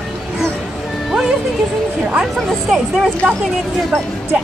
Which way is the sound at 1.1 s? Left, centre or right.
Centre.